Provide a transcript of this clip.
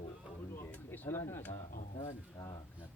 오는 게 그게 편하니까, 편하지. 편하니까 그냥.